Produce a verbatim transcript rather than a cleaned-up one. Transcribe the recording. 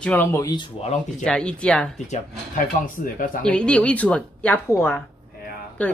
这摆拢无衣橱啊，拢直接衣架，直接开放式的，因为你有衣橱压迫啊。系啊。